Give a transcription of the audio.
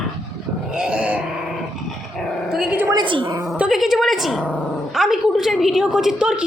তোকে কিছু বলেছি? তোকে কিছু বলেছি? আমি কুটুসের ভিডিও করছি, তোর কি?